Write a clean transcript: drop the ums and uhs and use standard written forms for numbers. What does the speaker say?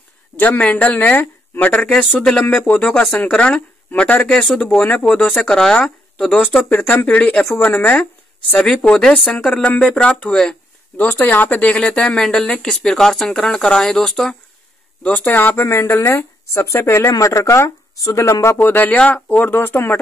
जब मेंडल ने मटर के शुद्ध लंबे पौधों का संकरण मटर के शुद्ध बौने पौधों से कराया तो दोस्तों प्रथम पीढ़ी F1 में सभी पौधे संकर लंबे प्राप्त हुए। दोस्तों यहाँ पे देख लेते हैं मेंडल ने किस प्रकार संकरण कराए। दोस्तों यहाँ पे मेंडल ने सबसे पहले मटर का शुद्ध लंबा पौधा लिया और दोस्तों मटर।